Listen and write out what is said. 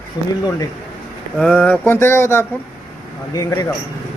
सुनील लोंढे. कोणत्या गावात आपण? लेंगरे गाव.